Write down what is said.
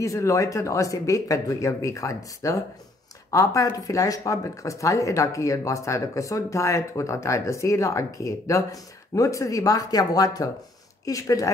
Diese Leuten aus dem Weg, wenn du irgendwie kannst, ne? Arbeite vielleicht mal mit Kristallenergien, was deine Gesundheit oder deine Seele angeht, ne? Nutze die Macht der Worte. Ich bin ein